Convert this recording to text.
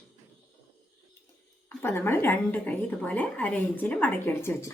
അപ്പോൾ നമ്മൾ രണ്ട് കൈ ഇതുപോലെ അര ഇഞ്ചിൽ മടക്കി അടിച്ച് വെച്ചിട്ടുണ്ട്.